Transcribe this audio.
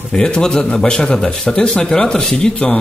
И это вот большая задача. Соответственно, оператор сидит, он